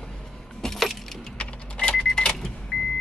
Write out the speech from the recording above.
(no speech)